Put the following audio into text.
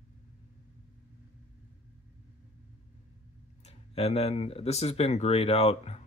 And then this has been grayed out.